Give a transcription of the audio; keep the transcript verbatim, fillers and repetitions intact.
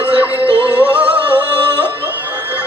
वाजवितो.